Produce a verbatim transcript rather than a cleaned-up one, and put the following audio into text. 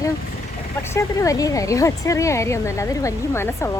പക്ഷേ അതൊരു വലിയ കാര്യമാണ്, ചെറിയ കാര്യമൊന്നുമല്ല. അതൊരു വലിയ മനസ്സുള്ള.